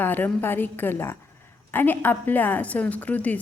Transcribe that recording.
पारंपरिक कला आणि आपल्या संस्कृती.